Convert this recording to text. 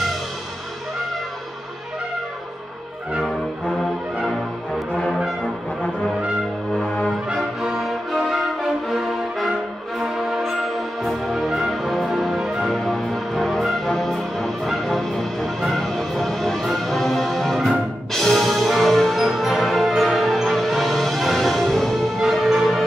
(no speech)